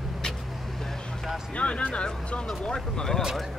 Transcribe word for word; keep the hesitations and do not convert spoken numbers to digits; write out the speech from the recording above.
No, no, no, it's on the wiper motor. Oh, okay.